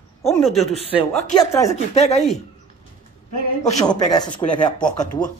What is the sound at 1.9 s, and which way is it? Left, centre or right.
Speech, left.